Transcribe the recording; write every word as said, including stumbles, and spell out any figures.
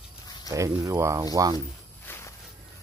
แต่งหรือว่าว่าง